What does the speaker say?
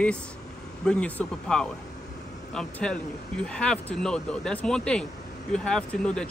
This bring you superpower. I'm telling you, you have to know though. That's one thing. You have to know that.